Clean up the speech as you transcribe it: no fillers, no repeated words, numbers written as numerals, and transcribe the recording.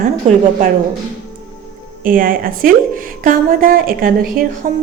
কৰিব পাৰোঁ। এয়াই আছিল কামদা একাদশীৰ।